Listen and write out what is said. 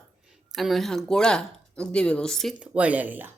आणि हा गोळा अगदी व्यवस्थित वळला गेला.